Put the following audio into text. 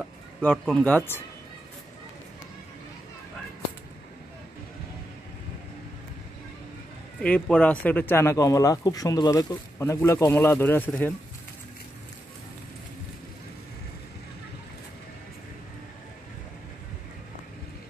লটকন গাছ। এরপর আছে একটা চায়না কমলা, খুব সুন্দরভাবে অনেকগুলো কমলা ধরে আছে দেখেন।